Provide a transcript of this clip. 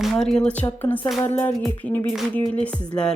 Yalı Çapkını severler, yepyeni bir video ile sizlerle.